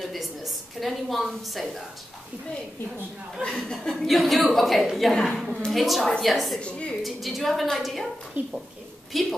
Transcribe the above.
A business? Can anyone say that? Me. People. You, okay, yeah. HR, yes. It's you. Did you have an idea? People. People.